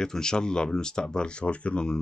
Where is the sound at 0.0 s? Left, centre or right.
Centre.